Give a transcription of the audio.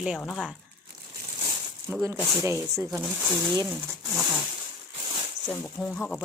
แล้วเนาะค่ะ มื้ออื่นก็สิได้ซื้อขนมจีนเนาะค่ะ ส่วนบักฮุ่งเฮาก็